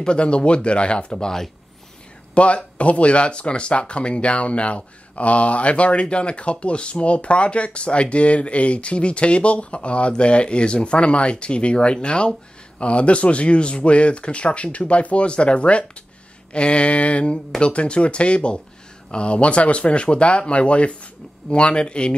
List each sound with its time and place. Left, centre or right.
0.0 s speech: left
2.3 s speech: left
16.5 s a sound: left
17.6 s speech: left